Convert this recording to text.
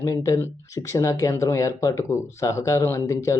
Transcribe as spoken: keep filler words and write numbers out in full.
Badminton శిక్షణా కేంద్రం ఏర్పాటుకు సహకారం అందించాలని.